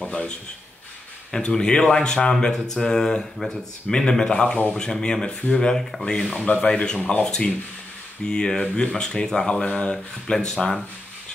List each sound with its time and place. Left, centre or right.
0.0 s a sound: left
1.3 s speech: centre
6.1 s speech: centre